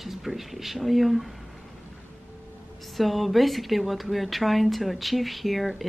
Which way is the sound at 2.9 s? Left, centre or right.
Centre.